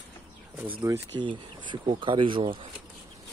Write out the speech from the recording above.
Os dois que ficou carijó.